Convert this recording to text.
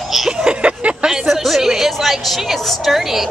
And so she is like, she is sturdy.